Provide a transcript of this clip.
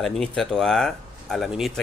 A la ministra Tohá, a la ministra